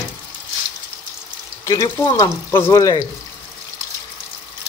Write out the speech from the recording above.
Телефон нам позволяет.